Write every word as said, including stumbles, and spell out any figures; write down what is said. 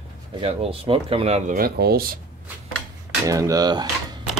I got a little smoke coming out of the vent holes, and uh,